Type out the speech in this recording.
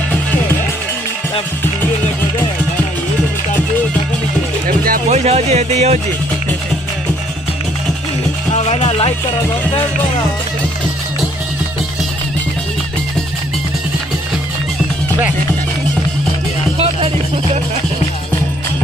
ଏବେ ଯାହା ପଇସା ଅଛି, ଏତିକି ଅଛି। ହଁ ଭାଇନା, ଲାଇକ୍ କର, ସବସ୍କ୍ରାଇବ କର।